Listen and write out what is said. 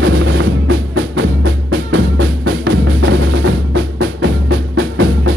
(no speech)